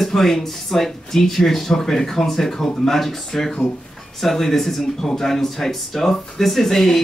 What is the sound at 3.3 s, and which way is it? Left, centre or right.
Speech, centre.